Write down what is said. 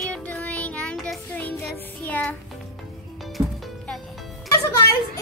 Are you doing? I'm just doing this here. Okay. So guys,